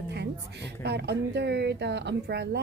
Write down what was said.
Tents, but under the umbrella.